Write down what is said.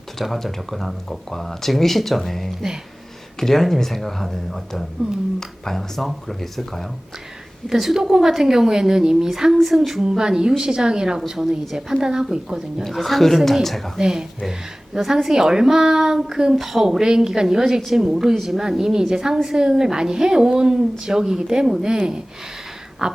투자 관점 접근하는 것과 지금 이 시점에 기리아님이 생각하는 어떤 방향성 그런 게 있을까요? 일단 수도권 같은 경우에는 이미 상승 중반 이후 시장이라고 저는 이제 판단하고 있거든요. 이제 흐름 자체가. 네. 그래서 상승이 얼만큼 더 오랜 기간 이어질지는 모르지만 이미 이제 상승을 많이 해온 지역이기 때문에.